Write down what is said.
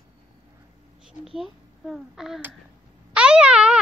신기해? 응. 아. 아야!